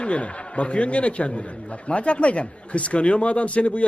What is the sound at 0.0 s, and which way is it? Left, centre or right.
A man's voice, left.